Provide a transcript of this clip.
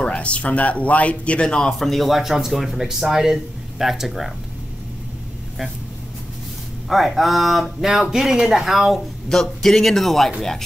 From that light given off from the electrons going from excited back to ground. Okay. All right. Now getting into the light reaction.